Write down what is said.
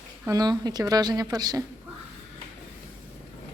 Ану, які враження перші?